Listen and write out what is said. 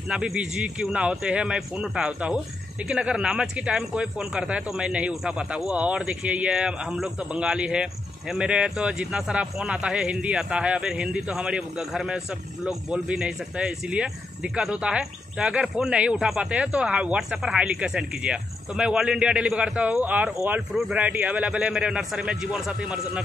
जितना भी बिजी क्यों ना होते हैं मैं फ़ोन उठाता हूँ, लेकिन अगर नमाज की टाइम कोई फ़ोन करता है तो मैं नहीं उठा पाता हूँ। और देखिए ये हम लोग तो बंगाली है, मेरे तो जितना सारा फ़ोन आता है हिंदी आता है, अगर हिंदी तो हमारे घर में सब लोग बोल भी नहीं सकते हैं, इसीलिए दिक्कत होता है। तो अगर फ़ोन नहीं उठा पाते हैं तो व्हाट्सएप पर हाई लिख के सेंड कीजिए। तो मैं all India deliver करता हूँ और all fruit variety available है मेरे नर्सरी में, जीवन साथी।